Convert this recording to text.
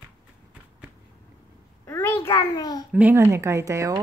メガネ。メガネ描いたよ。